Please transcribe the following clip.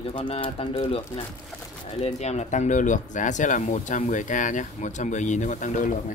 Cho con tăng đơ lược như này. Đấy, lên cho em là tăng đơ lược, giá sẽ là 110k nhá, 110.000 cho con tăng đơ lược này.